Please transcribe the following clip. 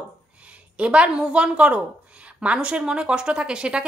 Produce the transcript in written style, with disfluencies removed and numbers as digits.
এবার move on করো। মানুষের মনে কষ্ট থাকে, সেটাকে।